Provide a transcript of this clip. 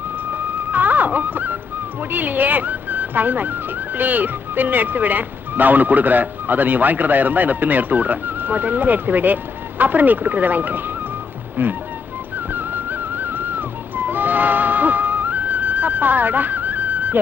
முடியலையே, டைம் ஆச்சு. ப்ளீஸ் பின் எடுத்து விட. நான் ஒண்ணு கொடுக்குறேன், அதை நீ வாங்கிக்கிறதா இருந்தா இந்த பின்னை எடுத்து விடுறேன். முதல்ல எடுத்து விடு, அப்புறம் நீ கொடுக்கறத வாங்கிக்கிறேன். ம். அப்பாடா.